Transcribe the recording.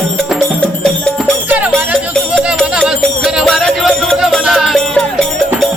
शुक्रवार दिवस उगवला, शुक्रवार दिवस उगवला.